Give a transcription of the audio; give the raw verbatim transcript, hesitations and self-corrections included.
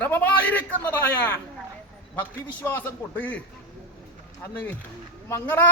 പരമമായിരിക്കുന്നതായ ഭക്തിവിശ്വാസം കൊണ്ട് അന്ന് മംഗള.